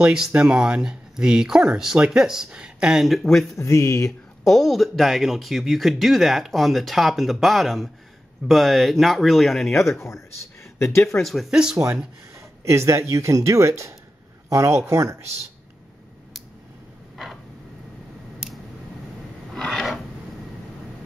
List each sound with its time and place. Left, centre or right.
0.0 s speech: centre
3.5 s speech: left
4.5 s speech: centre
9.8 s speech: left
11.1 s speech: centre
12.4 s speech: right
19.5 s filing: centre